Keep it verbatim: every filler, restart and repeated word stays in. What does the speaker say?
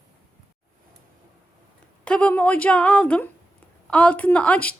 Tavamı ocağa aldım. Altını açtım.